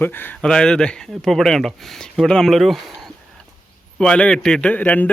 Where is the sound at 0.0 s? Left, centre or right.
Left.